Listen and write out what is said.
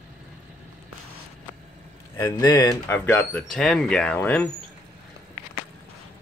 And then I've got the 10 gallon.